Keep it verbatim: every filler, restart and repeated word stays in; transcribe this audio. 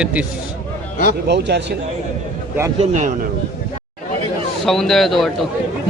तीस. भाऊ चारशे. चारशे नाही होणार. सौंदर्य तो वाटतो.